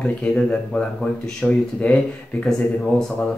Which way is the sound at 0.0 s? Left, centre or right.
Centre.